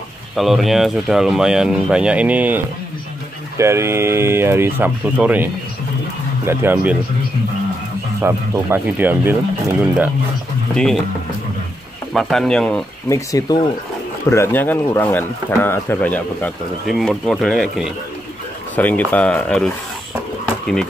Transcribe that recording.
Telurnya sudah lumayan banyak, ini dari hari Sabtu sore nggak diambil, Sabtu pagi diambil, Minggu enggak. Jadi makan yang mix itu beratnya kan kurang kan, karena ada banyak bekatul. Jadi modelnya kayak gini, sering kita harus gini.